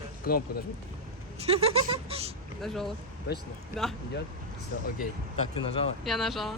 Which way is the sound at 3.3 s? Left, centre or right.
Left.